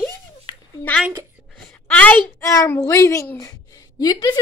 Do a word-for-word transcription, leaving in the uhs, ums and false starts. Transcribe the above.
Nine. I am leaving. You. This.